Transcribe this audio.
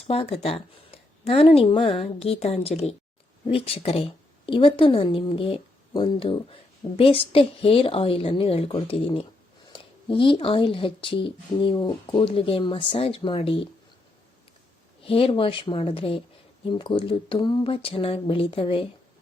ಸ್ವಾಗತ. ನಾನು ನಿಮ್ಮ ಗೀತಾಂಜಲಿ. ವೀಕ್ಷಕರೇ, ಇವತ್ತು ನಾನು ನಿಮಗೆ ಒಂದು ಬೆಸ್ಟ್ ಹೇರ್ ಆಯಿಲನ್ನು ಹೇಳ್ಕೊಡ್ತಿದ್ದೀನಿ. ಈ ಆಯಿಲ್ ಹಚ್ಚಿ ನೀವು ಕೂದಲಿಗೆ ಮಸಾಜ್ ಮಾಡಿ ಹೇರ್ ವಾಶ್ ಮಾಡಿದ್ರೆ ನಿಮ್ಮ ಕೂದಲು ತುಂಬ ಚೆನ್ನಾಗಿ ಬೆಳೀತವೆ.